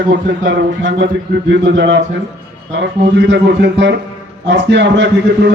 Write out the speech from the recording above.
করছেন স্যার, এবং সাংবাদিক বৃন্দ যারা আছেন তারা সহযোগিতা করছেন স্যার। আজকে আমরা ক্রিকেট।